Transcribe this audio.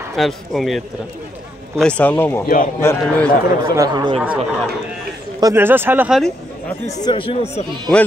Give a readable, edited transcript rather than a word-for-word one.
1100 درهم. الله يسهل الأمور. الله يرحم الوالدين، الله يرحم الوالدين. تبارك الله. هاد النعجه شحال اخالي؟ عطيني 26 ونص.